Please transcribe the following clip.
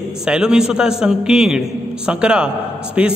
Shallow means होता है संकीर्ण, संकरा, स्पेस।